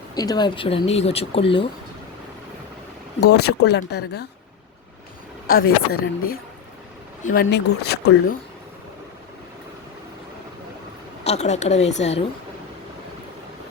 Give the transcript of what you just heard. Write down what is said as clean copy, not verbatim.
ఇటువైపు చూడండి, ఇగో చిక్కుళ్ళు, గోరు చిక్కుళ్ళు అంటారుగా, అవి వేసారండి. ఇవన్నీ గోరు చిక్కుళ్ళు అక్కడక్కడ వేశారు.